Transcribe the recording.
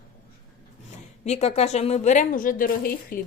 Віка каже, ми беремо вже дорогий хліб.